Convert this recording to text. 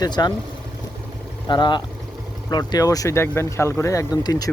চান তারা প্লটটি অবশ্যই দেখবেন খেয়াল করে, একদম 300।